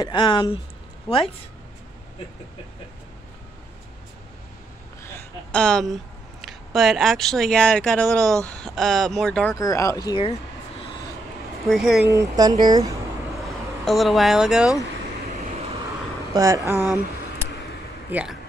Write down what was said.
What? But actually, yeah, it got a little more darker out here. We're hearing thunder a little while ago. But yeah.